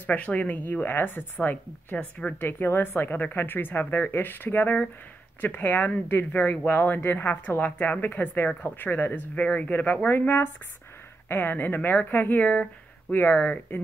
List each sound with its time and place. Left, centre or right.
0.0 s speech: left
2.0 s speech: left
2.4 s speech: left
9.3 s speech: left